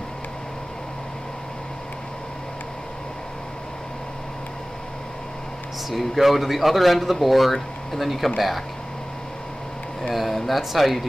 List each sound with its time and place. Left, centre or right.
5.9 s speech: centre
10.3 s speech: centre